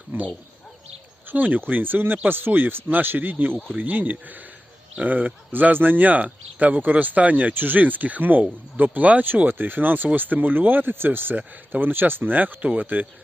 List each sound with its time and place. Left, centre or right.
1.3 s speech: right